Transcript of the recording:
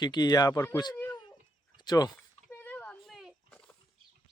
क्योंकि यहाँ पर कुछ ચો.